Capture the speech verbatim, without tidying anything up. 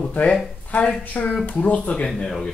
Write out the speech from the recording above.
부터의 탈출구로서겠네요. 여기.